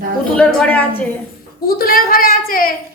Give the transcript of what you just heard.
পুতুলের ঘরে আছে। পুতুলের ঘরে আছে।